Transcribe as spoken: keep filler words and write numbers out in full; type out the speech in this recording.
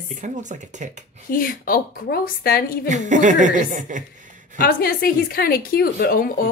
He kind of looks like a tick. He, oh, gross then, even worse. I was gonna say he's kind of cute, but oh,